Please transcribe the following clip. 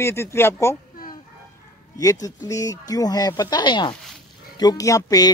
ये तितली आपको, ये तितली क्यों है पता है यहाँ? क्योंकि यहाँ पेड़।